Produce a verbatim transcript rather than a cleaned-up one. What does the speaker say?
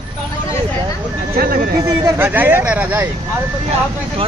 अच्छा लग रहा है। इधर रजाई लग रहा है, रजाई।